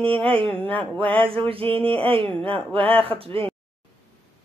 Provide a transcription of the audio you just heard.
A yemma, wa زوجيني a yemma, wa خطبيني.